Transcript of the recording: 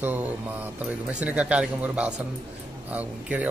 तपाईँको मेसिनका कार्यक्रमहरू भएको छन्, के अरे।